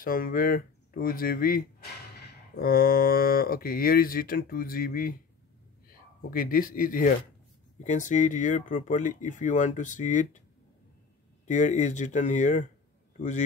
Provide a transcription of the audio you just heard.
Somewhere 2 GB. Okay, here is written 2 GB. Okay, this is here. You can see it here properly if you want to see it. Here is written here 2 GB.